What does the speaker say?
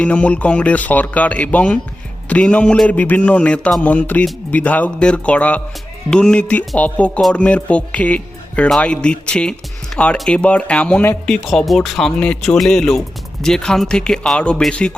তৃণমূল কংগ্রেস সরকার এবং তৃণমূলের বিভিন্ন নেতা, মন্ত্রী, বিধায়কদের করা দুর্নীতি অপকর্মের পক্ষে রায় দিচ্ছে। আর এবার এমন একটি খবর সামনে চলে এলো যেখান থেকে আরও বেশি।